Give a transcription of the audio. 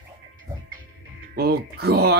Oh god.